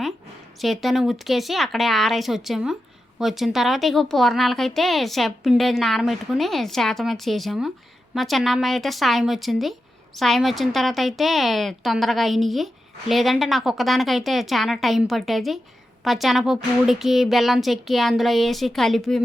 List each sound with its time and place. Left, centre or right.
0.6 s a woman's voice: centre